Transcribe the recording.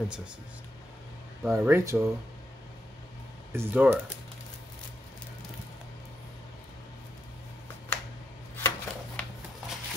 Princesses by Rachel Isidora.